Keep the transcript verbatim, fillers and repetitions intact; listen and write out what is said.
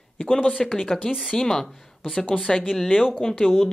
E quando você clica aqui em cima, você consegue ler o conteúdo.